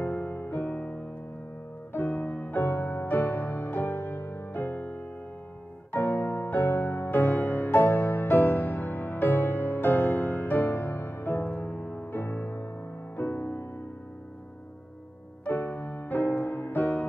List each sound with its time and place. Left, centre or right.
0.0 s music: left
2.0 s music: left
15.4 s music: left